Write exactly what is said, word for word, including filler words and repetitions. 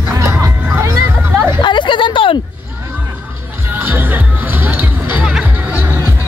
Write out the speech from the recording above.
Alis ka dyan, Ton!